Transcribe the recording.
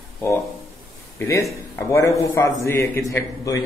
Ó, beleza? Agora eu vou fazer aqueles dois.